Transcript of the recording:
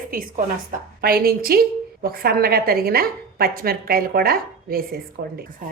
తీసుకొని వస్తా. పైనుంచి ఒక సన్నగా తరిగిన పచ్చిమిరపకాయలు కూడా వేసేసుకోండి. ఒకసారి.